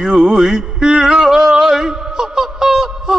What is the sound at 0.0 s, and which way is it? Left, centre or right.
Music, right.